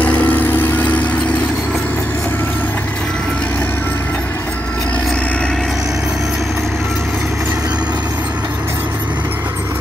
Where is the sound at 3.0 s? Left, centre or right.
Centre.